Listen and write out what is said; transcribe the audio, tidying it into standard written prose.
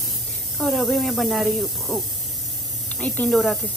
और अभी मैं बना रही हूँ टिंडोरा के।